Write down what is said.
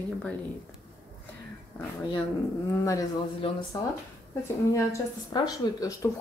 Не болеет. Я нарезала зеленый салат. Кстати, у меня часто спрашивают, что